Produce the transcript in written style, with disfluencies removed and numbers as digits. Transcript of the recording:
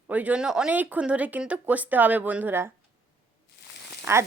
ওই জন্য অনেকক্ষণ ধরে কিন্তু কষতে হবে বন্ধুরা। আর